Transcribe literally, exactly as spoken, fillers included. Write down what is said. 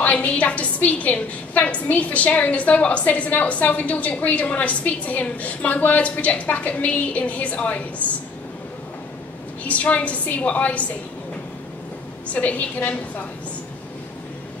I need after speaking, thanks me for sharing as though what I've said isn't out of self-indulgent greed, and when I speak to him, my words project back at me in his eyes. He's trying to see what I see so that he can empathise.